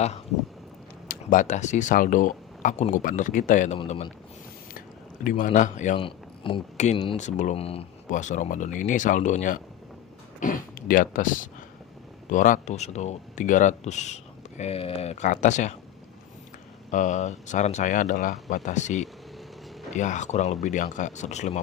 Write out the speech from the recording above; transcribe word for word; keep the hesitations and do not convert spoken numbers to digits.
Batasi saldo akun GoPartner kita ya teman-teman. Dimana yang mungkin sebelum puasa Ramadan ini saldonya di atas dua ratus atau tiga ratus eh, ke atas ya. Eh, saran saya adalah batasi ya kurang lebih di angka seratus lima.